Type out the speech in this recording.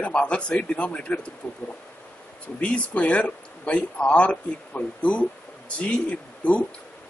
நம்ம other side denominator எடுத்துட்டு போக போகிறோம். So V square by R equal to G into.